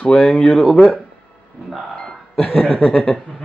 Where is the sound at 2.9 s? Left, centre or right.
Centre.